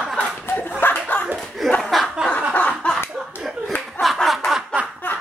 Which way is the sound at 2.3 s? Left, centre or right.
Left.